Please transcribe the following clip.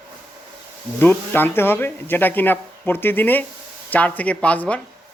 দুধ টানতে হবে, যেটা কিনা প্রতিদিনে 4 থেকে 5 বার।